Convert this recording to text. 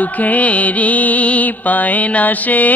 সুখেরই পায় না সে।